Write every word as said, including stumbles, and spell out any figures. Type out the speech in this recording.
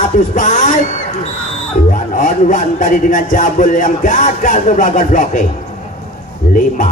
Satu spike. One on one tadi dengan Jambul yang gagal untuk melakukan blocking. Lima.